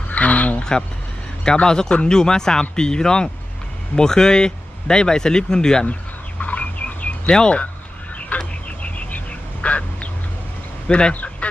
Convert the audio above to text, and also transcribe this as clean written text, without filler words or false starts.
อ๋อครับ กะบ่าวสกลอยู่มา 3 ปีพี่น้อง บ่เคยได้ใบสลิปเงินเดือน แล้ว เป็นไง แต่